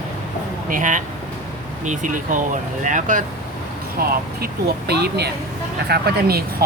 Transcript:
นี่ฮะ มีซิลิโคนแล้วก็ ขอบที่ตัวปี๊บเนี่ยนะครับ ก็จะมีข